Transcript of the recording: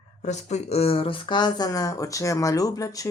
Розказана очима люблячої.